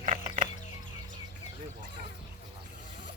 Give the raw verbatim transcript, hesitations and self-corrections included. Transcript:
ก็เลยบอกบอก